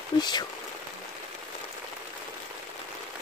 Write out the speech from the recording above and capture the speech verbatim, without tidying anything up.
よいしょ。